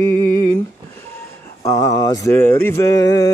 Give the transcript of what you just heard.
As the river.